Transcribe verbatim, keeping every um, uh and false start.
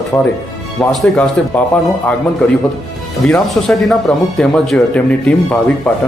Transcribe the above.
સથવારે વાજતે ગાજતે બાપાનું આગમન કર્યું હતું. વિરામ સોસાયટીના પ્રમુખ તેમજ તેમની ટીમ ભાવિક પાટણ.